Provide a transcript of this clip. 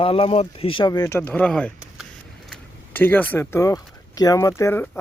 আলামত হিসাবে এটা ধরা হয়। ঠিক আছে, তো কিয়ামতের।